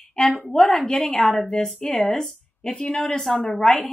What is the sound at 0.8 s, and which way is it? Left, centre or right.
Speech, centre.